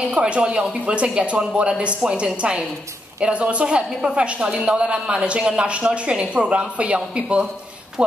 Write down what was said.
Encourage all young people to get on board at this point in time. It has also helped me professionally now that I'm managing a national training program for young people who